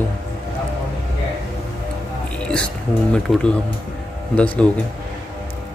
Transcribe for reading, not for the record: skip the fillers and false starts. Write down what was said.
इस रूम में टोटल हम 10 लोग हैं।